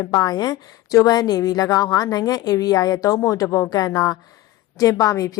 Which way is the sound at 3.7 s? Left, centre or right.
Left.